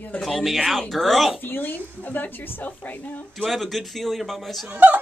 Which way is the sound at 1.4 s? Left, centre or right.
Left.